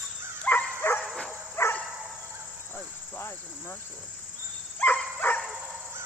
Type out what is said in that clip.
Oh, these flies are merciless.